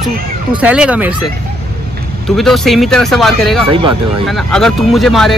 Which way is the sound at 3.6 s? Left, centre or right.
Centre.